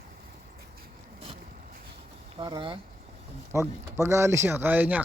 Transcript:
Para? Pag alis niya, kaya niya.